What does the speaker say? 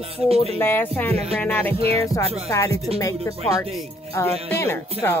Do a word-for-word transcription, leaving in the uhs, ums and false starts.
Full the last time and ran out of hair, so I decided to make the parts uh, thinner. So.